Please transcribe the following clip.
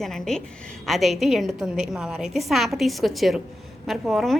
అండి, అదైతే ఎండుతుంది. మా వారైతే సాప తీసుకొచ్చారు. మరి పూర్వం.